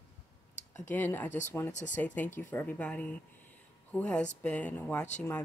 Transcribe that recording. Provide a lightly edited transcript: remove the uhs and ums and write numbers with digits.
Again, I just wanted to say thank you for everybody who has been watching my